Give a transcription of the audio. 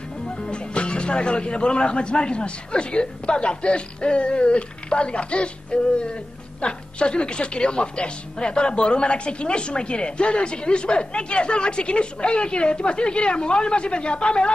Σας παρακαλώ, κύριε, μπορούμε να έχουμε τις μάρκες μας; Όχι, κύριε, πάρτε αυτές, πάρτε και αυτές, να, σας δίνω και εσάς, κυρία μου, αυτές. Ωραία, τώρα μπορούμε να ξεκινήσουμε, κύριε. Θέλετε να ξεκινήσουμε; Ναι, κύριε, θέλω να ξεκινήσουμε. Έγινε, κύριε, ετοιμαστείτε, κυρία μου, όλοι μαζί, παιδιά, πάμε.